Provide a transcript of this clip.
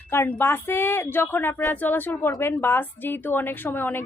কারণ বাসে যখন আপনারা চলাচল করবেন, বাস যেহেতু অনেক সময় অনেক।